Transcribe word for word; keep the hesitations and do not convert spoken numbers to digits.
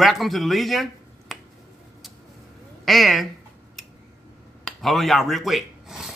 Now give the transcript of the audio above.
Welcome to the Legion. And hold on, y'all, real quick.